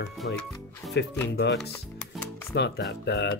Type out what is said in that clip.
Like 15 bucks. It's not that bad.